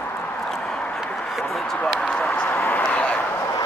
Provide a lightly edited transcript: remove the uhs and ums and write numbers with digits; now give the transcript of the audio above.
I meant to go up these steps.